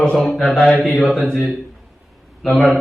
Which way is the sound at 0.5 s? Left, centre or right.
Left.